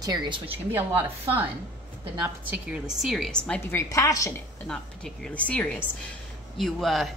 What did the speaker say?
Sagittarius, which can be a lot of fun, but not particularly serious. Might be very passionate, but not particularly serious. You